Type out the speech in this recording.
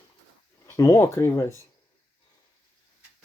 Мокрий весь.